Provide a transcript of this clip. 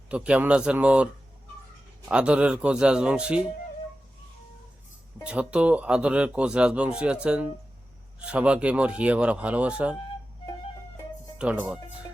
তো কেমন আছেন মোর আদরের কোচ রাজবংশী? যত আদরের কোচ রাজবংশী আছেন সবাকে মোর হিয়া ভরা ভালোবাসা, ধন্যবাদ।